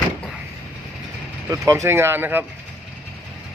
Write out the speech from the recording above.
รถพร้อมใช้งานนะครับ